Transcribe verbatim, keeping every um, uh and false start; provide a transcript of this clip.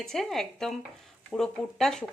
একদম পুরো পুরটা।